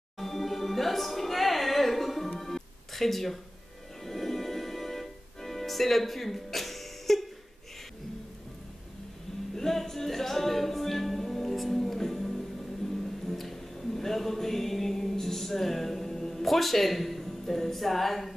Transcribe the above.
Les noces funèbres. Très dur. C'est la pub. Prochaine.